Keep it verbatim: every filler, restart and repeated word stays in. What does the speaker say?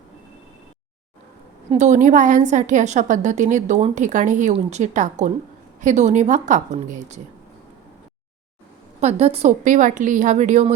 दोन्ही बाह्यांसाठी अशा पद्धतीने दोन ठिकाणी ही उंची टाकून हे दोन्ही भाग कापून घ्यायचे. पद्धत सोपी वाटली ह्या व्हिडिओ.